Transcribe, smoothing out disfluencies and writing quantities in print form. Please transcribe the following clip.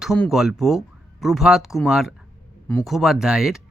প্রথম গল্প প্রভাত কুমার মুখোপাধ্যায়ের।